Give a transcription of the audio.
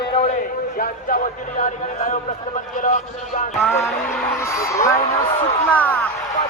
यांच्या वतीने या ठिकाणी लाईव्ह प्रक्षेपण केलं. आणि फायनल सुटला.